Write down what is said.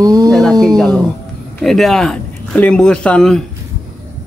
Laki galo. Ida limbusan.